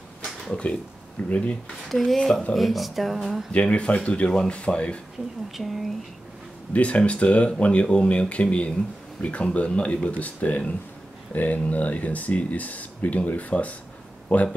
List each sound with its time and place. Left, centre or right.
0.5 s speech: left
1.9 s speech: centre
3.5 s speech: left
5.5 s speech: centre
6.7 s speech: left